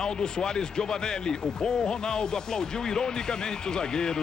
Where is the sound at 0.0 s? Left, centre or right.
Left.